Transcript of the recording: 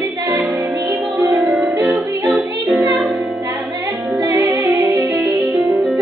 That anymore? Who knew we owned 8,000 salad plates?